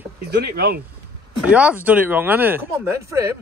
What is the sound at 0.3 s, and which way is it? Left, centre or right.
Speech, right.